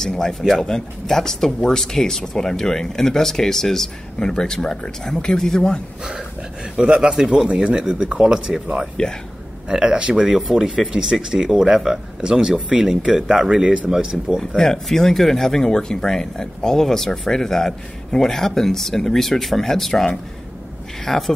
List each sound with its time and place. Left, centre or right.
0.0 s speech: centre
6.8 s speech: centre
9.0 s speech: centre
9.7 s speech: centre
14.6 s speech: centre